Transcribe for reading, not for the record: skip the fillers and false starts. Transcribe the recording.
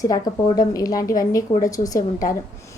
రాకపోవడం ఇలాంటివన్నీ కూడా చూసే ఉంటారు.